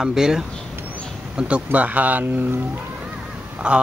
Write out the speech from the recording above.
Ambil untuk bahan.